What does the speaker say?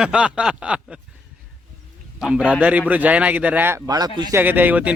ನಮ್ಮ ಬ್ರದರ್ ಇಬ್ರು ಜಾಯ್ನ್ ಆಗಿದ್ದಾರೆ. ಬಹಳ ಖುಷಿ ಆಗಿದೆ ಇವತ್ತಿನ.